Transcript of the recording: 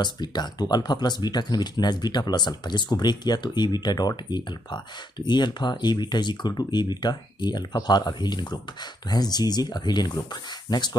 Beta, तो alpha plus beta can be written as beta plus alpha, जिसको break किया तो a beta dot a alpha, तो a alpha a beta is equal to a beta a alpha for abelian group, तो hence G is a abelian group. Next.